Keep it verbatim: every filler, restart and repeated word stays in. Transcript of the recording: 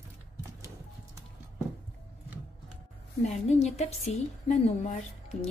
Merrni një tepsi me numër.